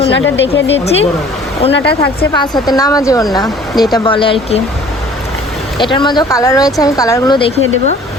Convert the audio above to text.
ওড়নাটা দেখিয়ে দিচ্ছি। ওড়নাটা থাকছে 5 হাতে নামাজি ওড়না যেটা বলে আর কি। এটার মধ্যে কালার রয়েছে, আমি কালারগুলো দেখিয়ে দেবো।